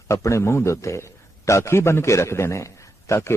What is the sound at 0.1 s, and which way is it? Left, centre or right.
A man's voice, left.